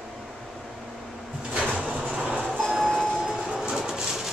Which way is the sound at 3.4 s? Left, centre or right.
Right.